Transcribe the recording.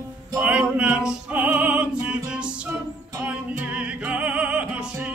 Kein Mensch kann sie wissen, kein Jäger.